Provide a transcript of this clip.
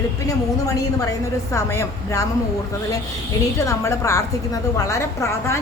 വെളുപ്പിന് 3 മണി എന്ന് പറയുന്നൊരു സമയം ബ്രാഹ്മ മുഹൂർത്തത്തിൽ എണീറ്റ് നമ്മൾ പ്രാർത്ഥിക്കുന്നത് വളരെ.